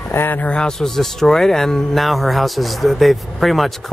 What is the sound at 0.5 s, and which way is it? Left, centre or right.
Speech, centre.